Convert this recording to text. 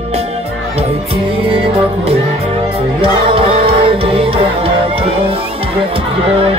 הייתי מקום, ולמה הכל והכל.